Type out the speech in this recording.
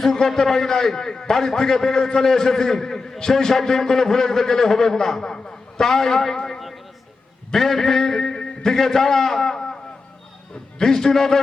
করতে পারি নাই, বাড়ির থেকে বেরিয়ে চলে এসেছি, সেই সব দিনগুলো ভুলে গেলে হবেন না। তাই বিএনপির দিকে যারা দৃষ্টি নজর।